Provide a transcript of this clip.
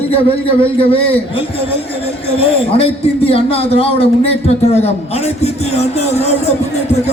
வெல்க வெல்க வெல்கவே. வெல்க வெல்க வெல்கவே. அனைத்து இந்திய அண்ணா திராவிட முன்னேற்ற கழகம். அனைத்து இந்திய அண்ணா திராவிட முன்னேற்ற.